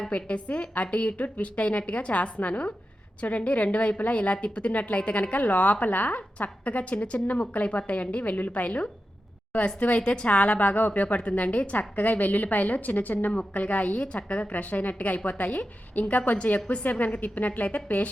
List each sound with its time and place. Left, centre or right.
0.1 s a woman's voice: left